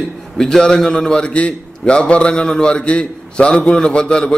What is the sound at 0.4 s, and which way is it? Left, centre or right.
A man's voice, centre.